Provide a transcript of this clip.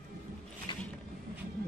(no speech)